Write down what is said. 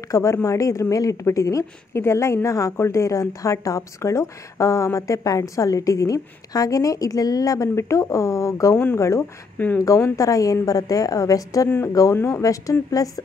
Cover ಮಾಡಿ ಇದ್ರ ಮೇಲೆ ಇಟ್ಬಿಟ್ಟಿದ್ದೀನಿ. ಇದೆಲ್ಲ ಇನ್ನೂ ಹಾಕೊಳ್ದೇ ಇರೋಂತಹ ಟಾಪ್ಸ್ಗಳು ಮತ್ತು ಪ್ಯಾಂಟ್ಸು ಅಲ್ಲಿಟ್ಟಿದ್ದೀನಿ. ಹಾಗೆಯೇ ಇಲ್ಲೆಲ್ಲ ಬಂದುಬಿಟ್ಟು ಗೌನ್ಗಳು, ಗೌನ್ ಥರ ಏನು ಬರುತ್ತೆ, western gown, western plus.